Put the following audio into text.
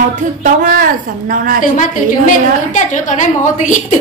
Thứ tông á, sắm nào nè. Từ mà từ trường mẹ từ cha trở tới đây mò từ.